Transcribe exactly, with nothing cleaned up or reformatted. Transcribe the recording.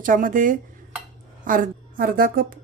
त्याच्यामध्ये अर् अर्धा कप.